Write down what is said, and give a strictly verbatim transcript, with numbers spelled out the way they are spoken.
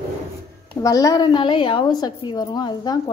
வல்லாரனால யாவும் சக்தி வரும், அதுதான்.